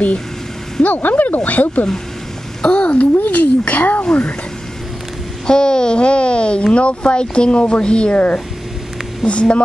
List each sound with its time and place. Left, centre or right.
0.8 s a child's voice: left
2.6 s a child's voice: left
4.0 s speech: left
5.5 s speech: centre